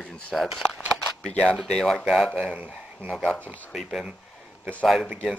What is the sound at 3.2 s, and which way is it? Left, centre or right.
Speech, centre.